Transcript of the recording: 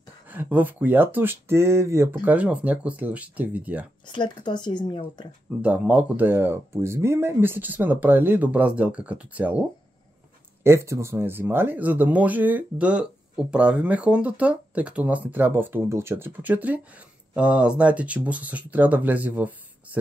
В която ще ви я покажем в някои от следващите видеа. След като си я измия утре. Да, малко да я поизмиеме. Мисля, че сме направили добра сделка като цяло. Евтино сме я взимали, за да може да оправиме Хондата, тъй като нас не трябва автомобил 4x4. Знаете, че буса също трябва да влезе в